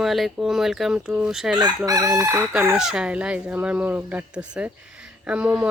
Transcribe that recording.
আলাইকুম, welcome to Shaila blog and cook. আমি শায়লা। এই যে আমার মোরগ ডাকতেছে, আম্মু।